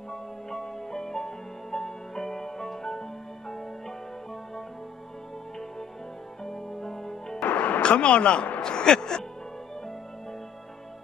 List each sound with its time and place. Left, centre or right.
0.1 s music: centre
6.4 s music: centre
7.4 s music: left
7.8 s speech: left